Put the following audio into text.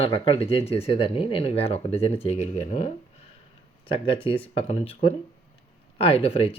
రకాల డిజైన్ చేసేదాన్ని నేను ఇవాళ ఒక డిజైన్ చేయగలిగాను. చక్కగా చేసి పక్కన ఉంచుకొని ఆయిల్లో ఫ్రై.